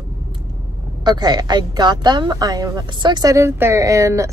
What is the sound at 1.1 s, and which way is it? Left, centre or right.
A woman's voice, centre.